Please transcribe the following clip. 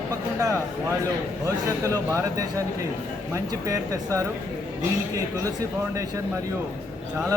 తప్పకుండా వాళ్ళు భవిష్యత్తులో భారతదేశానికి మంచి పేరు తెస్తారు. దీనికి తులసి ఫౌండేషన్ మరియు చాలా.